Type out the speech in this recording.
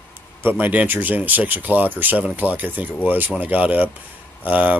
Put my dentures in at 6 o'clock or 7 o'clock, I think it was, when I got up.